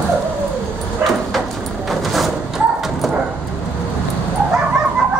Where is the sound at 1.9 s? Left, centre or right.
Centre.